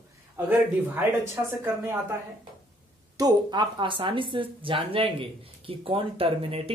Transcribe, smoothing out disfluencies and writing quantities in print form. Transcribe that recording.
अगर डिवाइड अच्छा से करने आता है तो आप आसानी से जान जाएंगे कि कौन टर्मिनेटिंग।